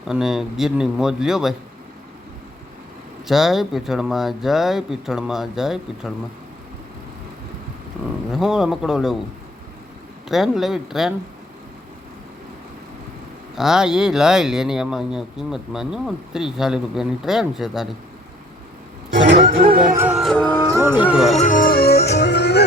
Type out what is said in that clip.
અને ગીરની મોજ લ્યો ભાઈ. જય પીઠળમાં, જય પીઠળમાં, જય પીઠળમાં. હું રમકડો લેવું? ટ્રેન લેવી? ટ્રેન? હા, એ લઈ લે. એની એમાં અહીંયા કિંમતમાં 30-40 રૂપિયાની ટ્રેન છે તારી. શરબત પીવું બેન? શું લીધું આ?